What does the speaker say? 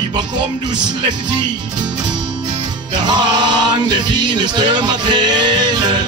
Bakom du slette tid. Der hang det fineste makrelet.